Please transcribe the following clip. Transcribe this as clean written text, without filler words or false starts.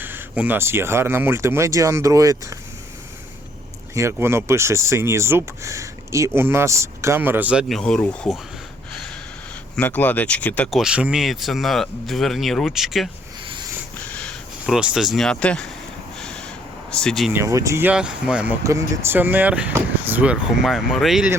У нас є гарна мультимедіа Android, як воно пише, синій зуб. І у нас камера заднього руху. Накладочки також имеются на дверні ручки. Просто зняти. Сидіння водія, маємо кондиціонер, зверху маємо рейлінг.